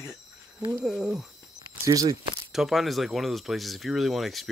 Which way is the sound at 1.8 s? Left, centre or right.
Right.